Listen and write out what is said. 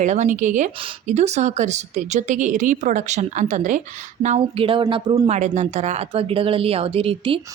ಬೆಳವಣಿಗೆಗೆ ಇದು ಸಹಕರಿಸುತ್ತೆ. ಜೊತೆಗೆ ರೀಪ್ರೊಡಕ್ಷನ್ ಅಂತಂದರೆ ನಾವು ಗಿಡವನ್ನು ಪ್ರೂನ್ ಮಾಡಿದ ನಂತರ ಅಥವಾ ಗಿಡಗಳಲ್ಲಿ ಯಾವುದೇ ರೀತಿ.